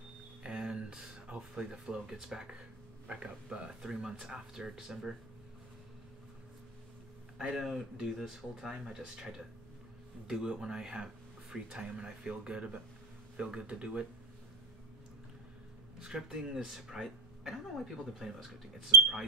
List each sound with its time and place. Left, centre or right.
0.4 s a sound: centre
1.5 s speech: centre
7.3 s speech: centre
16.0 s speech: centre